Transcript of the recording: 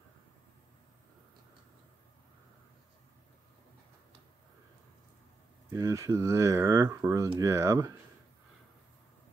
Get to there for the jab.